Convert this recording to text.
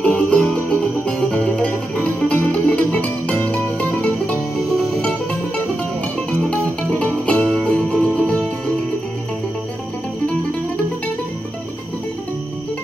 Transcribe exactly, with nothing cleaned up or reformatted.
Getting too old.